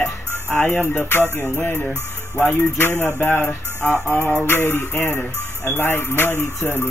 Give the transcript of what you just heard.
I am the fucking winner. While you dream about it, I already enter. And like money to me.